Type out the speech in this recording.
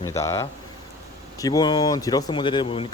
기본 디럭스 모델에 보니까.